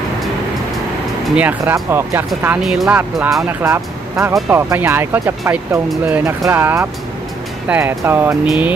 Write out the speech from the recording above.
เนี่ยครับออกจากสถานีลาดพร้าวนะครับ ถ้าเขาต่อขยายก็จะไปตรงเลยนะครับ แต่ตอนนี้